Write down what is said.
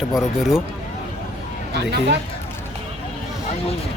একটা বড় গরু দেখি।